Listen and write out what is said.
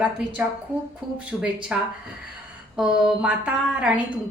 नवरात्रीच्या खूप खूप शुभेच्छा. माता राणी.